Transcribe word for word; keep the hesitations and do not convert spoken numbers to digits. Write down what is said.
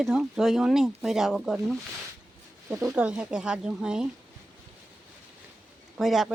જોયું નહીં ભર્યા વગરનું કે તૂટલ છે કે હાજુ હે ભર્યા.